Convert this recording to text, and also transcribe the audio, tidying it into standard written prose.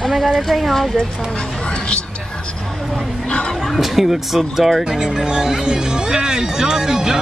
Oh my god, they're playing all good songs. He looks so dark. Hey, Johnny.